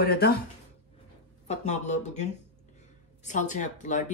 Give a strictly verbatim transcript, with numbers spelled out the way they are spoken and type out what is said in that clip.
Arada Fatma abla bugün salça yaptılar.